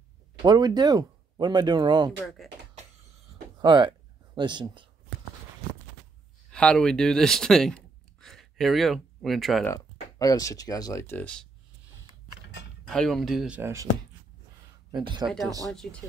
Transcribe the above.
What do we do? What am I doing wrong? You broke it. All right, listen. How do we do this thing? Here we go. We're going to try it out. I got to set you guys like this. How do you want me to do this, Ashley? I meant to cut this. I don't want you to.